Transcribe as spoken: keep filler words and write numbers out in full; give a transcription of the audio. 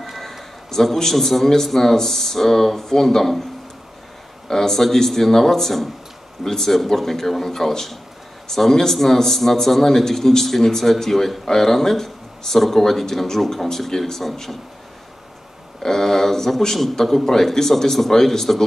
Запущен совместно с фондом содействия инновациям в лице Бортника Ивана Михайловича, совместно с национальной технической инициативой «Аэронет» с руководителем Жуковым Сергеем Александровичем, запущен такой проект. И, соответственно, правительство.